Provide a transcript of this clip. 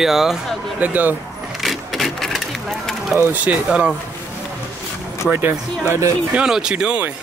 You all, let go. Oh shit, hold on. Right there, like that. You don't know what you're doing.